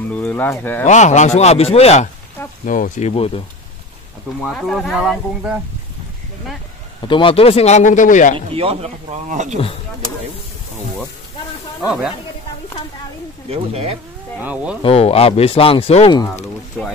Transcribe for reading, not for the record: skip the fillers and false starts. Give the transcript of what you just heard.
Alhamdulillah saya. Wah, langsung habis, Bu, ya. Tuh, si ibu tuh. Atuh moal tulus ngalangkung teh. Atuh mah terus sih ngalangkung teh, Bu, ya. Kios udah kekurangan. Oh, ya. Jauh, Sep. Oh, habis langsung. Halus tuh.